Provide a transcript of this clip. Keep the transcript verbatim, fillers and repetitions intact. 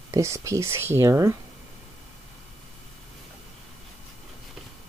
This piece here.